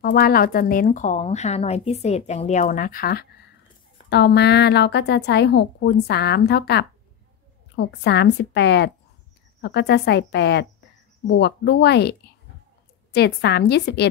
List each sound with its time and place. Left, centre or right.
0.0 s a woman's voice: left